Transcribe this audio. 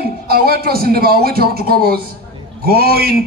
Awethu esindi bawithe obuthuku obosi. Go in.